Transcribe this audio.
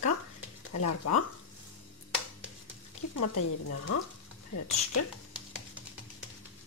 هكا على 4 كيف ما طيبناها بهذا الشكل.